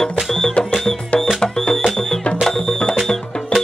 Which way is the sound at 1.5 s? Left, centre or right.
Left.